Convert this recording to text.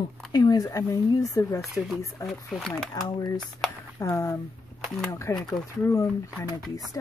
Anyways, I'm going to use the rest of these up for my hours. You know, kind of go through them, kind of destack.